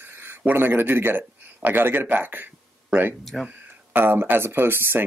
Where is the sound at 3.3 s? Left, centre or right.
Centre.